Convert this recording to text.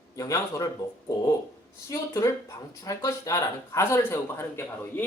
영양소를 먹고 CO2를 방출할 것이다 라는 가설을 세우고 하는 게 바로 이